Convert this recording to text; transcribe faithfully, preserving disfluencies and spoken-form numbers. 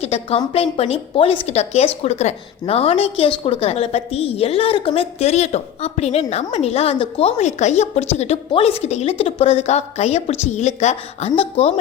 கிட்ட கம்ப்ளைண்ட் பண்ணி போலீஸ் கிட்ட கேஸ் கொடுக்குறேன், நானே கேஸ் கொடுக்குறேன், உங்களை பத்தி எல்லாருக்குமே தெரியட்டும் அப்படின்னு நம்ம நிலா அந்த கோமலி கையை பிடிச்சிக்கிட்டு போலீஸ் கிட்ட இழுத்துட்டு போறதுக்காக கையை பிடிச்சி இழுக்க அந்த கோமலி.